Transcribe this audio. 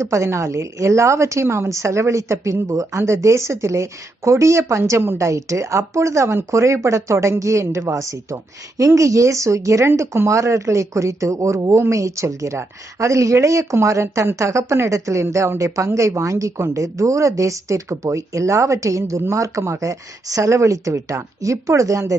14 எல்லாவற்றையும் அவன் செலவழித்த பின்பு அந்த தேசத்திலே கொடிய பஞ்சம் உண்டாயிற்று. அப்பொழுது அவன் குறைபடத் தொடங்கி என்று வாசித்தோம். இங்கு இயேசு இரண்டு குமாரர்களை குறித்து ஒரு உவமையை சொல்கிறார். அதில் இளைய குமாரன் தன் தகப்பனிடத்திலிருந்து அவனுடைய பங்கை வாங்கி கொண்டு தூர தேசத்திற்கு போய் எல்லாவற்றையும் துன்மார்க்கமாக செலவழித்து விட்டான். இப்பொழுது அந்த